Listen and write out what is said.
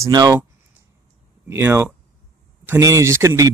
No, you know, Panini just couldn't be